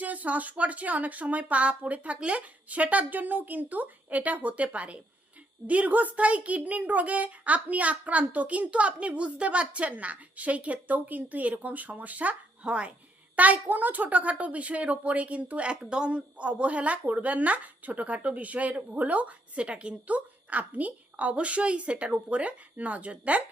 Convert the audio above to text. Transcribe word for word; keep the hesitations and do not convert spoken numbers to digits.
সংস্পর্শে অনেক সময় পা পড়ে থাকলে সেটার জন্যও কিন্তু এটা হতে পারে। দীর্ঘস্থায়ী কিডনির রোগে আপনি আক্রান্ত কিন্তু আপনি বুঝতে পারছেন না, সেই ক্ষেত্রেও কিন্তু এরকম সমস্যা হয়। তাই কোনো ছোটোখাটো বিষয়ের ওপরে কিন্তু একদম অবহেলা করবেন না। ছোটোখাটো বিষয়ের হলেও সেটা কিন্তু আপনি অবশ্যই সেটার উপরে নজর দেন।